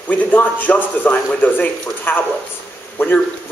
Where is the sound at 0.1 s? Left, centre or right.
Centre.